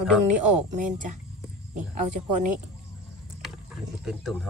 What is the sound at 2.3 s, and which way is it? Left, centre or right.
Speech, right.